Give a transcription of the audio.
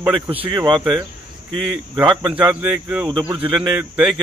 बड़ी खुशी की बात है कि ग्राहक पंचायत ने एक उदयपुर जिले ने तय किया।